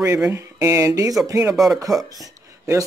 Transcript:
Ribbon, and these are peanut butter cups. They're